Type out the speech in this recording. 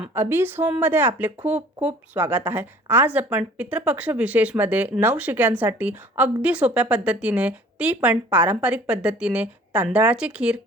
अबीज होममध्ये आपले खूप खूप स्वागत आहे. आज आपण पितृपक्ष विशेषमध्ये नवशिक्यांसाठी अगदी सोप्या पद्धतीने, ती पण पारंपरिक पद्धतीने तांदळाची खीर.